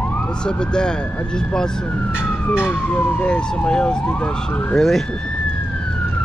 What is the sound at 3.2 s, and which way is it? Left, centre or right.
Speech, left.